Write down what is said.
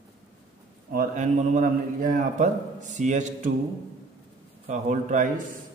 और N monomer हमने लिया है यहाँ पर CH2 का होल ट्राइस।